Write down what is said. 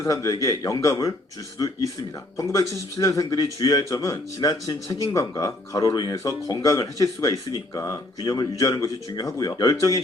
사람들에게 영감을 줄 수도 있습니다. 1977년생들이 주의할 점은 지나친 책임감과 과로로 인해서 건강을 해칠 수가 있으니까 균형을 유지하는 것이 중요하고요. 열정의